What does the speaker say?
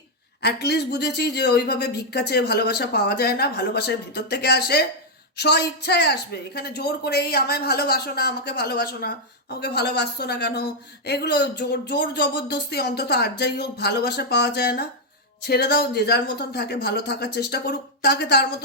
At least বুঝেছি যে ওইভাবে ভিক্ষা চেয়ে ভালোবাসা পাওয়া যায় না, ভালোবাসার ভিতর থেকে আসে, স্ব ইচ্ছায় আসবে। এখানে জোর করে এই আমায় ভালোবাসো না, আমাকে ভালোবাসো না, আমাকে ভালোবাসতো না কেন, এগুলো জোর জোর জবরদস্তি অন্তত আর যাই হোক ভালোবাসা পাওয়া যায় না। ছেড়ে দাও, যে যার মতন থাকে, ভালো থাকার চেষ্টা করুক, তাকে তার মতন।